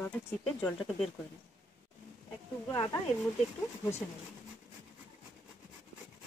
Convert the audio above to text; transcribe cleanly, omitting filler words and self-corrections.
চিপে জলটাকে বের করে নেব। এক টুকরো আদা এর মধ্যে একটু ঘষে নেব।